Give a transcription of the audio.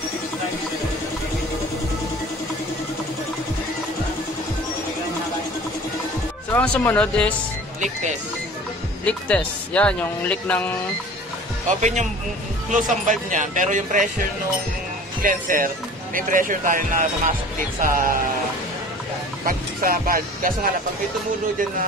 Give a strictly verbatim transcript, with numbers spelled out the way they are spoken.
So ang sumunod is leak test. Leak test. Yan, yung leak ng open yung close ang valve niya, pero yung pressure nung cleanser, may pressure tayo na pumasok dito sa pag sa valve. Kaso nga lang, pag may tumulo dyan na